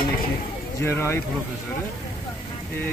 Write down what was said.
Cerrahi profesörü.